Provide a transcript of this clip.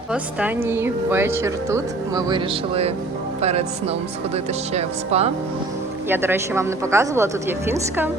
Останній вечір тут ми вирішили перед сном сходити ще в спа. Я, до речі, вам не показувала, тут є фінська.